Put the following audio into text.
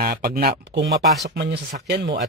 Kung mapasok man yung sasakyan mo at